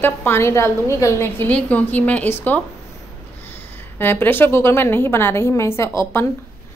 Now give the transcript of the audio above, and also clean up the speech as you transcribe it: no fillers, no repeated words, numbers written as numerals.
Cup पानी डाल दूंगी गलने के लिए, क्योंकि मैं इसको प्रेशर कुकर में नहीं बना रही, मैं इसे ओपन।